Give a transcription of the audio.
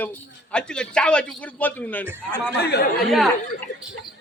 அச்சுக்க சாவாச்சு கூட போத்துருவேன் நான். ஆமா, ஆமா. ஐயா.